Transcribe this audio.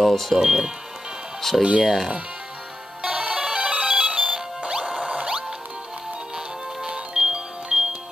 SoulSilver. So yeah.